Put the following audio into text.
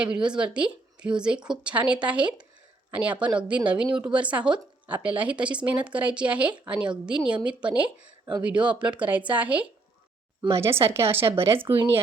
व्हिडिओजवरती व्ह्यूजही खूप छान येत आहेत आणि आपण अगदी नवीन यूट्यूबर्स आहोत, आपल्यालाही तशीच मेहनत करायची आहे आणि अगदी नियमितपणे व्हिडिओ अपलोड करायचा आहे. माझ्यासारख्या अशा बऱ्याच गृहिणी.